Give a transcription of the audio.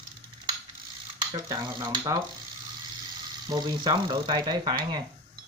Chốt chặn hoạt động tốt. Mô pin sống đổi tay trái phải nha.